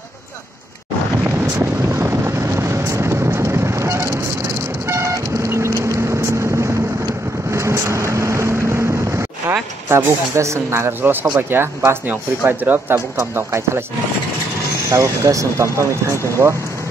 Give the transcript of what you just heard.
Tabuk hwnkhe chwng Nagarjala sokbaikha, bus ni ongkhorwi paidrop, tabuk tom tom kaithalai sinai. Tabuk hwnkhe chwng tom tom bai thangwi tongo.